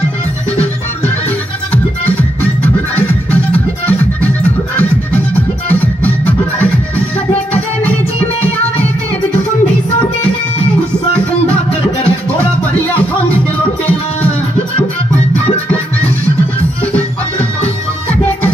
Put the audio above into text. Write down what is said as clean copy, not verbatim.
कदे कदे मेरे जी में आवे फेंक दूं कुंडी सोटे ने। गुस्सा ठंडा कर कर गोरा भर लिया भांग के लोटे ने। कदे।